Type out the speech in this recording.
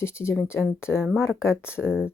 39 and Market.